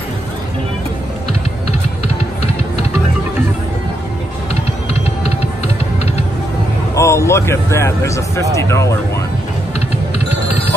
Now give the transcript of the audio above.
Oh, look at that. There's a $50 one.